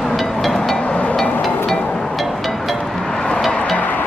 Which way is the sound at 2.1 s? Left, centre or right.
Centre.